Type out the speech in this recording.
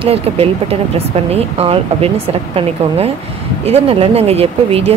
இருக்க பெல் பட்டனை ப்ரெஸ் பண்ணி ஆல் அப்படின்னு செலக்ட் பண்ணிக்கோங்க. இதனால் நாங்கள் எப்போ வீடியோ